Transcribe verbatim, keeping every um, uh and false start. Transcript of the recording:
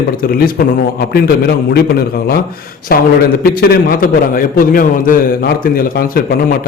படத்தை ரிலீஸ் பண்ணணும் அப்படின்ற மாதிரி அவங்க முடிவு பண்ணியிருக்காங்களாம். ஸோ அவங்களோட இந்த பிக்சரே மாற்ற போகிறாங்க. எப்போதுமே அவங்க வந்து நார்த் இந்தியாவில் கான்சன்ட்ரேட் பண்ண மாட்டாங்க.